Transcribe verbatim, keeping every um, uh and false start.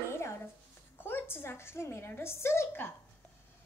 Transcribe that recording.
Made out of quartz is actually made out of silica.